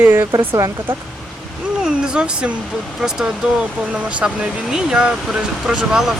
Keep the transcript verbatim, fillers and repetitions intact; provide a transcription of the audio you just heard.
Переселенка, так? Ну, не зовсім, бо просто до повномасштабної війни я переж- проживала.